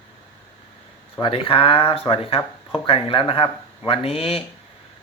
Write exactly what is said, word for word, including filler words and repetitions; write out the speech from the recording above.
สวัสดีครับ สวัสดีครับ พบกันอีกแล้วนะครับ วันนี้